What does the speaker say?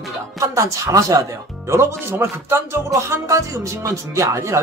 판단 잘 하셔야 돼요. 여러분이 정말 극단적으로 한 가지 음식만 준 게 아니라.